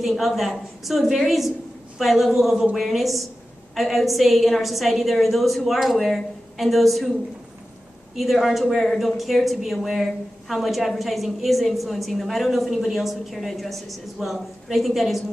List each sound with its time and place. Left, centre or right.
0.0 s a woman's voice: centre
8.2 s a woman's voice: centre